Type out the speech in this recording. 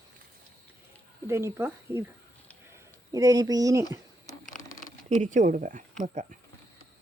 ഇതിനിപ്പോൾ ഈന് തിരിച്ചു കൊടുക്കുക, വെക്കാം.